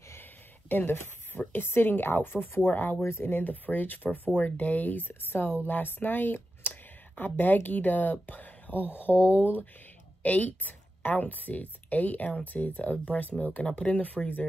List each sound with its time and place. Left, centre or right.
0.1 s a sound: left
1.5 s speech: left
3.0 s a woman's voice: left